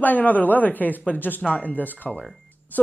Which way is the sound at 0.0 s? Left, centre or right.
Left.